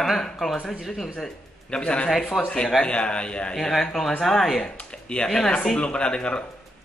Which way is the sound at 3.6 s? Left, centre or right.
Centre.